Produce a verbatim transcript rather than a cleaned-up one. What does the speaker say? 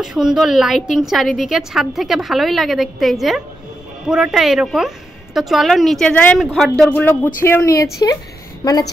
সুন্দর লাইটিং চারিদিকে, ছাদ থেকে ভালোই লাগে দেখতে, এই যে পুরোটা এরকম। তো চলো নিচে যাই, আমি ঘরদোরগুলো গুছিয়েও নিয়েছি, মানে।